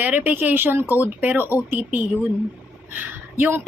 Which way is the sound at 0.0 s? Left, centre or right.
Right.